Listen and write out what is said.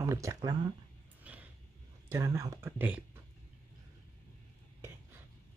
Không được chặt lắm cho nên nó không có đẹp. Okay.